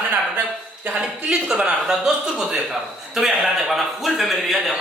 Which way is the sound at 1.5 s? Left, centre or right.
Centre.